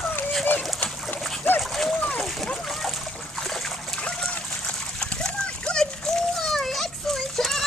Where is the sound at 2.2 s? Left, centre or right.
Centre.